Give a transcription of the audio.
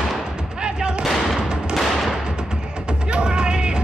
还要讲什么？